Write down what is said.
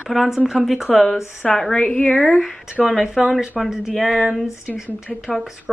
Put on some comfy clothes, sat right here to go on my phone, respond to DMs, do some TikTok.